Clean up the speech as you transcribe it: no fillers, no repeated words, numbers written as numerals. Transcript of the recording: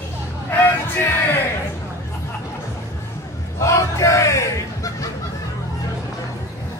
H! OK!